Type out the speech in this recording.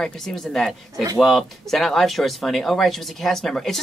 Right, Christine was in that. It's like, well, Saturday Night Live sure is funny. Oh, right, she was a cast member. It's just